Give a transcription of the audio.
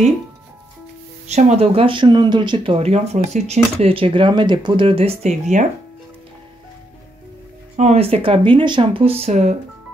Și am adăugat și un îndulcitor. Eu am folosit 15 grame de pudră de stevia. Am amestecat bine și am pus